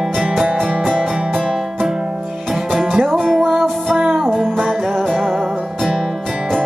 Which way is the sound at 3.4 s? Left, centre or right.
Centre.